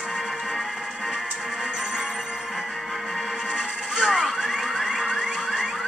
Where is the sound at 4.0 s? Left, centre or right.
Centre.